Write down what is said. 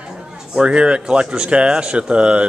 We're here at Collector's Cache at the